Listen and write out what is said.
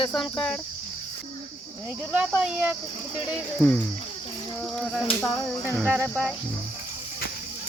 Ration card, এইগুলো তো ইয়ে খিচুড়ি সেন্টারে পায়।